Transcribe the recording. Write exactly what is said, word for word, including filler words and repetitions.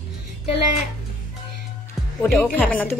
তাহলে ওটা ও খাবে না। তুমি।